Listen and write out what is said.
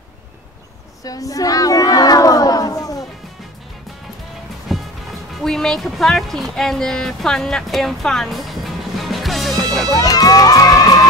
So now we make a party and fun and fun.